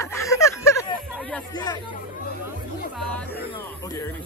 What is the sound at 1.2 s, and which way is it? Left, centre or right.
Chatter, centre.